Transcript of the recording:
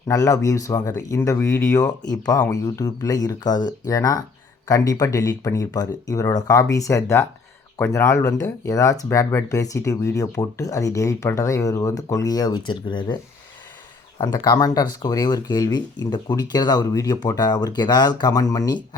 நல்லா வியூஸ் வாங்குறது. இந்த வீடியோ இப்போ அவங்க யூடியூப்பில் இருக்காது, ஏன்னா கண்டிப்பாக டெலீட் பண்ணியிருப்பார். இவரோட ஹாபீஸே அதுதான். கொஞ்ச நாள் வந்து ஏதாச்சும் பேட் பேட் பேசிட்டு வீடியோ போட்டு அதை டெலீட் பண்ணுறதை இவர் வந்து கொள்கையாக வச்சுருக்கிறாரு. அந்த கமெண்டர்ஸ்க்கு ஒரே ஒரு கேள்வி, இந்த குடிக்கிறத அவர் வீடியோ போட்டால் அவருக்கு ஏதாவது கமெண்ட் பண்ணி.